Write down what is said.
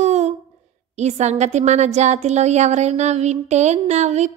ఈ సంగతి మన జాతిలో ఎవరైనా వింటే నవ్వి.